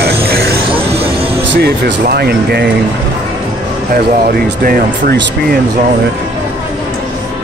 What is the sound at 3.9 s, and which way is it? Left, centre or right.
Speech, right.